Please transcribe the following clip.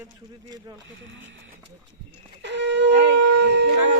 ছুরি দিয়ে জল কেটে নাও।